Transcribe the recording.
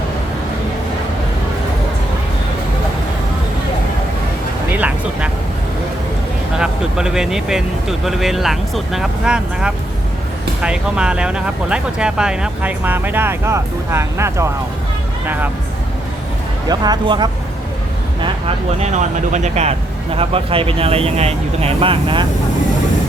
อันนี้หลังสุดนะครับ จุดบริเวณนี้เป็นจุดบริเวณหลังสุดนะครับทุกท่านนะครับ ใครเข้ามาแล้วนะครับกดไลค์กดแชร์ไปนะครับ ใครมาไม่ได้ก็ดูทางหน้าจอเอานะครับ เดี๋ยวพาทัวร์ครับ นะพาทัวร์แน่นอนมาดูบรรยากาศนะครับ ว่าใครเป็นอะไรยังไงอยู่ตรงไหนบ้างนะฮะ